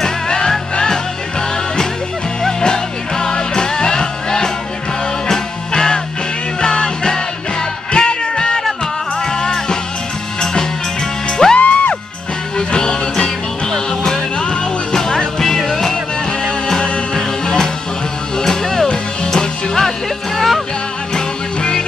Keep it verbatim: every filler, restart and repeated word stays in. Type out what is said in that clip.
Help me, Rhonda, help me, Rhonda, yeah, get her out of my heart. Woo! She was gonna be my wife when I was gonna be her man. Who? But she Oh, this girl? Guy come between.